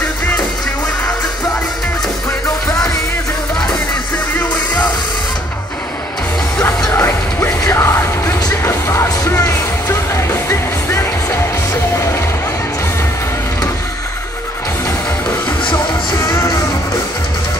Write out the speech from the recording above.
This you without the body miss, when nobody is invited except you and your. I think we got the chemistry to make this thing take shape. Don't you?